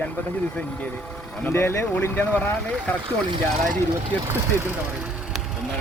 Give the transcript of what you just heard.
55 ദിവസം ഇന്ത്യയിൽ all India എന്ന് പറഞ്ഞാൽ കറക്റ്റ് ഓൾ ഇന്ത്യ, അതായത് 28 സ്റ്റേറ്റും കവർ ചെയ്തു.